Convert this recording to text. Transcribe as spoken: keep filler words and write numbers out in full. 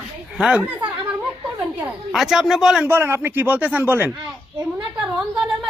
হ্যাঁ। স্যার, আমার মুখ করবেন কেন? আচ্ছা, আপনি বলেন, বলেন, আপনি কি বলতেছেন বলেন। হ্যাঁ, এমন একটা রমজানের।